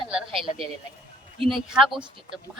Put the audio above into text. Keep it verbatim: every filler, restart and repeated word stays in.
त्यांना राहायला दिलेलं आहे. तिनं ह्या गोष्टीचं.